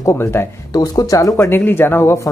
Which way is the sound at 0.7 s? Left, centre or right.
Left.